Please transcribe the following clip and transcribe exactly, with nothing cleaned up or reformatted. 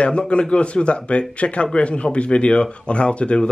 I'm not going to go through that bit. Check out Grayson Hobby's video on how to do that.